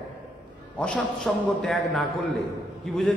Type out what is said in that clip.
অসৎসঙ্গ ত্যাগ না করলে কি বুঝেছ?